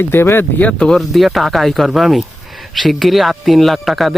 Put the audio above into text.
দেবে, দিয়ে তোর দিয়ে টাকা আয় করবো আমি। শিগগিরই আর 3 লাখ টাকা দে।